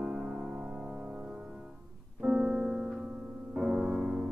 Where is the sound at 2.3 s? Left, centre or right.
Centre.